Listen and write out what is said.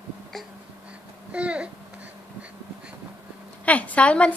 Salman.